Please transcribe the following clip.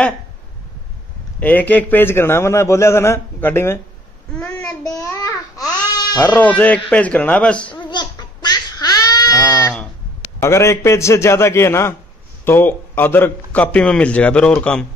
एक एक पेज करना है, मैंने बोला था ना गाड़ी में। मन्ने बेरा है। हर रोज एक पेज करना है बस। मुझे पता है। हाँ, अगर एक पेज से ज्यादा किए ना तो अदर कॉपी में मिल जाएगा फिर और काम।